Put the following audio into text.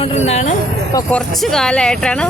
കൊണ്ടിരുന്നാണ്. ഇപ്പോൾ കുറച്ച് കാലമായിട്ടാണ്.